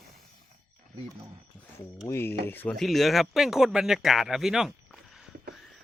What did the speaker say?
รีดหน่อย โอ้ยส่วนที่เหลือครับแม่งโคตรบรรยากาศอ่ะพี่น้อง